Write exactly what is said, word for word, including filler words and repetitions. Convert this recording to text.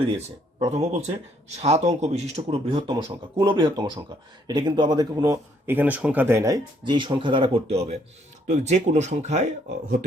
দিয়েছে। প্রথম বলছে সাত অঙ্ক বিশিষ্ট কোনো বৃহত্তম সংখ্যা, কোনো বৃহত্তম সংখ্যা, এটা কিন্তু আমাদেরকে কোনো এখানে সংখ্যা দেয় নাই যে এই সংখ্যা দ্বারা করতে হবে। তো যে কোনো সংখ্যায় হতে।